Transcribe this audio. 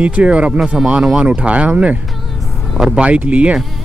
नीचे और अपना सामान वामान उठाया हमने और बाइक ली है।